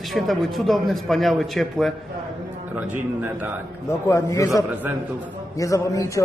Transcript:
Święta były cudowne, wspaniałe, ciepłe. Rodzinne, tak. Dokładnie. Dużo prezentów. Nie zapomnijcie.